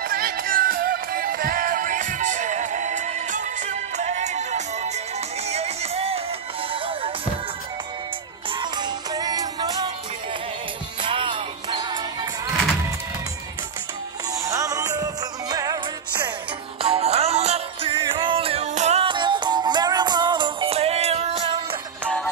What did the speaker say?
Think you love me, Mary Jane. Don't you play no game, yeah, yeah. Play no game, no, no. I'm in love with Mary Jane. I'm not the only one. If Mary wanna play around.